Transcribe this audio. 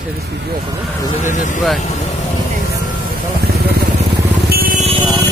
Side studio ଅଛି, ଏ side ପୁରା।